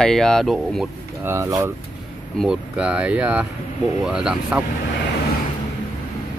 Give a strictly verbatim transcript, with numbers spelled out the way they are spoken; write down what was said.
Hay độ một uh, lò một cái uh, bộ giảm sóc.